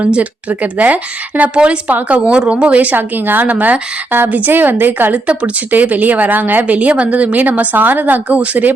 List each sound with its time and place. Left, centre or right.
0.0 s speech: right
2.3 s speech: right
5.1 s speech: right